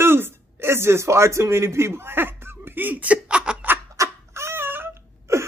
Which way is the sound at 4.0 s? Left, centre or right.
Right.